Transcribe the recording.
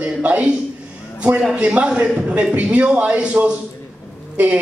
Del país, fue la que más reprimió a esos.